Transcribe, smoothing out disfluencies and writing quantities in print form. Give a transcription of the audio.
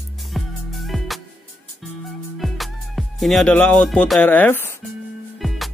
Ini adalah output RF.